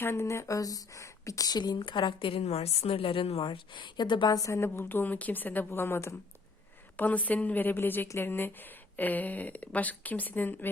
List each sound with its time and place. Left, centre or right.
0.0 s speech: left
1.5 s a woman's voice: left
4.3 s a woman's voice: left
6.9 s a woman's voice: centre